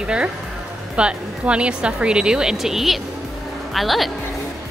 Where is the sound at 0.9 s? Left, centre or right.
Centre.